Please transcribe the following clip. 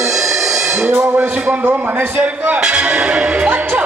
ಜೀವ ಉಳಿಸಿಕೊಂಡು ಮನೆ ಸೇರಿಕೋ.